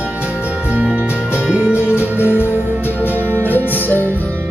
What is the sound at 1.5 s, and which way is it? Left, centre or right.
Music, right.